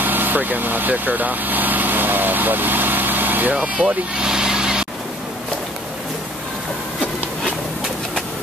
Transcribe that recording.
Friggin' Dickard, huh? Oh, buddy. Yeah, buddy.